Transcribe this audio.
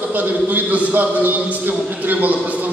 Питання відповідне звернення і ініціативу підтримали представники.